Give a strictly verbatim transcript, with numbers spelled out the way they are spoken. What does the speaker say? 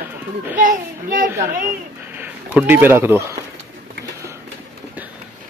खुड्डी पे रख दो।